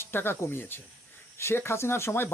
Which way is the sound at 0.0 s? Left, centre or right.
Left.